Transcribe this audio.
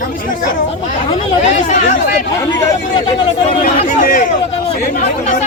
హామీ కాదు ఇది.